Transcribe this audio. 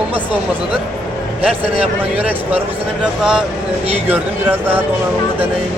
Olmazsa olmazıdır. Her sene yapılan Yörek Fuarı bu sene biraz daha iyi gördüm. Biraz daha donanımlı, deneyimli.